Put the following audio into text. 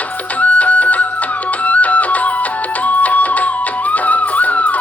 (no speech)